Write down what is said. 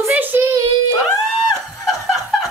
Fishy!